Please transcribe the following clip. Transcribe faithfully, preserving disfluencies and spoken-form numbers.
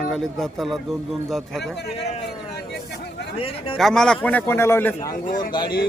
सांगाले दाताला दोन दोन दात हात. कामाला कोण्या कोण्या लावले? नांगोर गाडी.